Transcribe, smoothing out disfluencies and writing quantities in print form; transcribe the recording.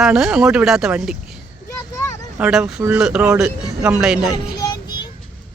ആണ് അങ്ങോട്ട് വിടാത്ത വണ്ടി. അവിടെ full road complaint ആയി.